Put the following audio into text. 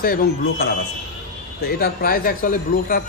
এবং blue colour আছে। তো এটার প্রাইস অ্যাকচুয়ালি ব্লুটার।